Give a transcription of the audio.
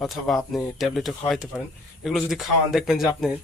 অথবা আপনি ট্যাবলেটও খাওয়াইতে পারেন। এগুলো যদি খাওয়ান দেখবেন যে আপনি